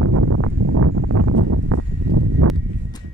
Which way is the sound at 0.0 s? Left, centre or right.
Right.